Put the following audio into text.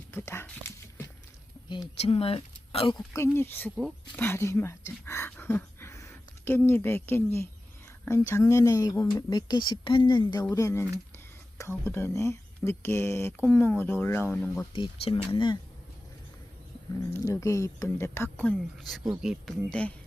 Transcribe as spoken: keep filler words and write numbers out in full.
이쁘다. 이게 정말 아이고 깻잎 수국 발이 맞아. 깻잎에 깻잎. 아니 작년에 이거 몇 개씩 폈는데 올해는 더 그러네. 늦게 꽃몽으로 올라오는 것도 있지만은 음, 요게 이쁜데 팝콘 수국이 이쁜데.